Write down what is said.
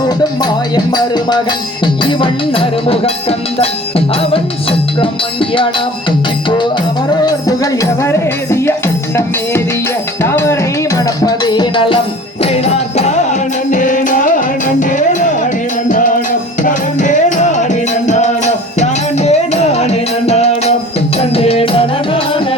மாயன் மருமகன் இவன் ஆறுமுக கந்தன் அவன் சுப்பிரமணியனாம். இப்போ அமரோர் புகழ் எவரேதிய அன்னம் ஏதிய தாமரை மணப்பதே நலம். நானே நானே நானே நன்னானம் நானே நானே நன்னானம் நானே நானே நன்னானம் தன்னே நானே.